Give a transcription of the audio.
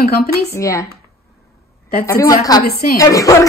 Companies? Yeah. That's exactly the same. Everyone.